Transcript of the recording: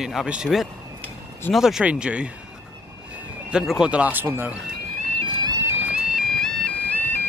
Newtownabbey's too late. There's another train due. Didn't record the last one though.